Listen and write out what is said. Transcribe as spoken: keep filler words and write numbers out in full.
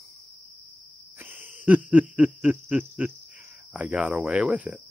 I got away with it.